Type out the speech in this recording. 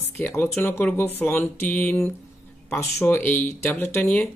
আজকে আলোচনা করব ফ্লন্টিন 500 এই ট্যাবলেটটা নিয়ে।